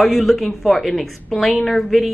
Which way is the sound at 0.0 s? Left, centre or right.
Centre.